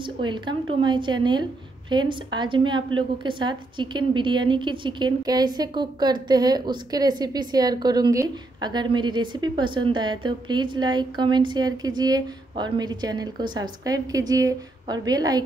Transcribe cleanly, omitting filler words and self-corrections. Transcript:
Welcome to my channel. Friends, आज मैं आप लोगों के साथ चिकन बिरयानी की चिकन कैसे कुक करते हैं उसके रेसिपी शेयर करूंगी। अगर मेरी रेसिपी पसंद आए तो please like comment share कीजिए और मेरी चैनल को सब्सक्राइब कीजिए और बेल आइकन।